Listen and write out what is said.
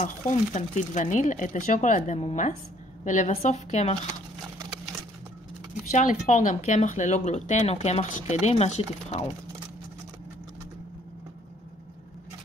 חום, תמצית וניל, את השוקולד המומס ולבסוף קמח. אפשר לבחור גם קמח ללא גלוטן או קמח שקדים, מה שתבחרו.